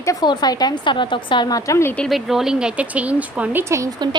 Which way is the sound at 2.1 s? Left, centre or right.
Centre.